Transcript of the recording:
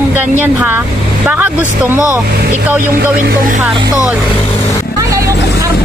Ganyan ha. Baka gusto mo, ikaw yung gawin kong karton. Ay, ayoko.